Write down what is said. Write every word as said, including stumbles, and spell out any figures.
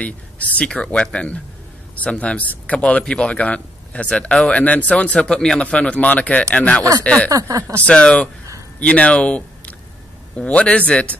Secret weapon. Sometimes a couple other people have gone, have said, oh, and then so-and-so put me on the phone with Monica, and that was it. So, you know, what is it?